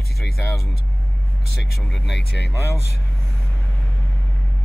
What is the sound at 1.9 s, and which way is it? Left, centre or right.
Speech, centre.